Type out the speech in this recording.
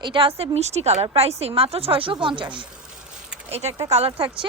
এটা আছে মিষ্টি colour, price same মাত্র 650। এটা একটা কালার থাকছে।